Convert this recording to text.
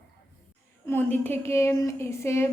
মন্দির থেকে এসে।